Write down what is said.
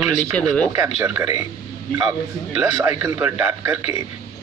লিখে দেবে। को कैप्चर करें। अब प्लस आइकन पर टैप करके।